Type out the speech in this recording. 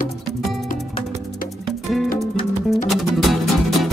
(no speech)